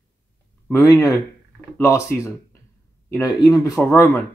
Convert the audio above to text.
Mourinho last season, you know, even before Roman.